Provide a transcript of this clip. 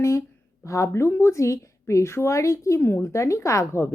ভাবলুম বুঝি পেশোয়ারি কি মুলতানি কাক হবে।